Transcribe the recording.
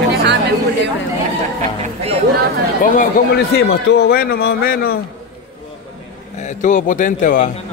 Déjame, Julio. ¿Cómo lo hicimos? ¿Estuvo bueno más o menos? Estuvo potente, va.